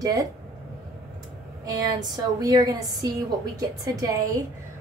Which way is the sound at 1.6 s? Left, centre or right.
Centre.